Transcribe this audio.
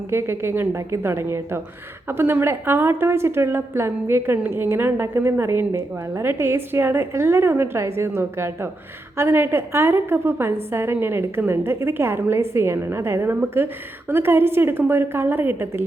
കേക്കൊക്കെ അങ്ങ് ഉണ്ടാക്കി തുടങ്ങി കേട്ടോ. അപ്പം നമ്മുടെ ആട്ട വെച്ചിട്ടുള്ള പ്ലം കേക്ക് എങ്ങനെയാണ് ഉണ്ടാക്കുന്നതെന്ന് അറിയണ്ടേ? വളരെ ടേസ്റ്റിയാണ്, എല്ലാവരും ഒന്ന് ട്രൈ ചെയ്ത് നോക്കുക കേട്ടോ. അതിനായിട്ട് 1/2 കപ്പ് പഞ്ചസാര ഞാൻ എടുക്കുന്നുണ്ട്. ഇത് കാരമലൈസ് ചെയ്യാനാണ്. അതായത് നമുക്ക് ഒന്ന് കരിച്ചെടുക്കുമ്പോൾ ഒരു കളർ കിട്ടത്തില്ലേ,